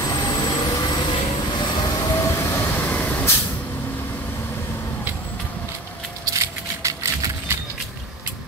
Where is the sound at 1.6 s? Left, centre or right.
Left.